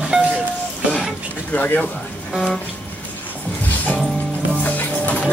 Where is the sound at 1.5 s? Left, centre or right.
Left.